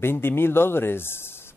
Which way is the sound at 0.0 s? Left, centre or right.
Left.